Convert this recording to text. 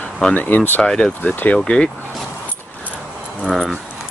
On the inside of the tailgate.